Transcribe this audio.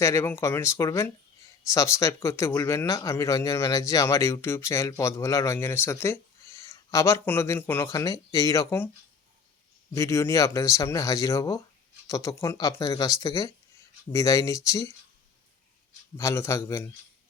Share এবং comments করবেন, subscribe করতে ভুলবেন না। আমি রঞ্জন ব্যানার্জি, আমার ইউটিউব চ্যানেল পথভোলা রঞ্জনের সাথে আবার কোনো দিন কোনোখানে এই রকম ভিডিও নিয়ে আপনাদের সামনে হাজির হব। ততক্ষণ আপনাদের কাছ থেকে বিদায় নিচ্ছি। ভালো থাকবেন।